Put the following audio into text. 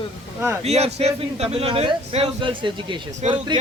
We are safe in Tamil Nadu, save girls education. ஒரு 3.